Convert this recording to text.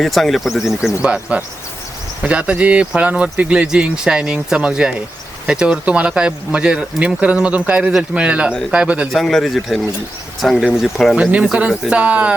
हे चांगल्या पद्धतीने कमी. बर बर म्हणजे आता जी फळांवरती ग्लेजिंग, शायनिंग, चमक जी आहे, ह्याच्यावर तुम्हाला काय म्हणजे निमकरंजमधून काय रिझल्ट मिळाला, काय बदल दिसतो? चांगला रिझल्ट आहे, म्हणजे चांगले, म्हणजे फळांना म्हणजे निमकरंजचा.